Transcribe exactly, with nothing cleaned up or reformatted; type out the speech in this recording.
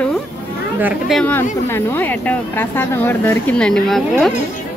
దొరకదేమో అనుకున్నాను, ఎటో ప్రసాదం కూడా దొరికిందండి మాకు.